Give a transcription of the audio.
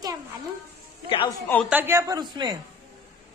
क्या मालूम? क्या होता क्या पर उसमें?